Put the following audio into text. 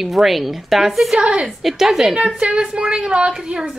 ring. Yes, it does. It doesn't. I came downstairs this morning and all I could hear was